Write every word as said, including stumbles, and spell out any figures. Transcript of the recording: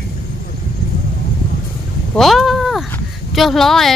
Wow, cho lo.